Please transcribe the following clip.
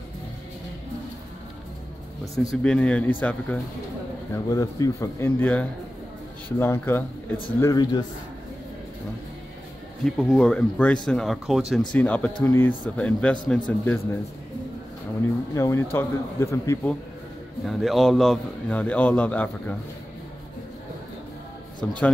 But since we've been here in East Africa, whether people from India, Sri Lanka, it's literally just people who are embracing our culture and seeing opportunities for investments and business. And when you talk to different people, they all love Africa. So I'm trying